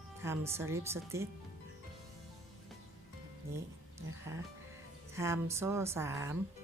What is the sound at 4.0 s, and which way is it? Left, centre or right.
Speech, centre.